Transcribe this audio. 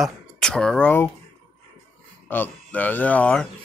Turo. Oh, there they are.